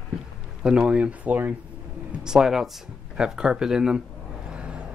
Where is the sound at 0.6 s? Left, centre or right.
Centre.